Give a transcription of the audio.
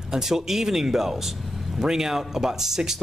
Until evening bells ring out about 6:30.